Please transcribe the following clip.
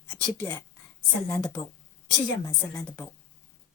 အဖြစ်အပျက်ဇာတ်လမ်းတစ်ပုဒ်ဖြစ်ရပ်မှန်ဇာတ်လမ်းတစ်ပုဒ်။